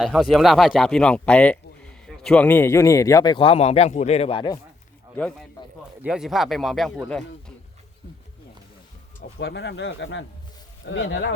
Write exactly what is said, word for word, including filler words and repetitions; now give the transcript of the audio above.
เฮาเสียมลาพาจากพี่น้องไป ช่วงนี้อยู่นี่เดี๋ยวไปขอหมองแบงพูดเลยเด้อบาดเด้อ เดี๋ยว เดี๋ยวสิพาไปหมองแบงพูดเลย เอาขวดมานำเด้อกับนั่น เมียนให้เรา